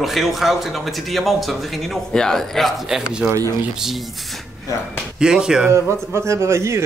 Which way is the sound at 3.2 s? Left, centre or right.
Centre.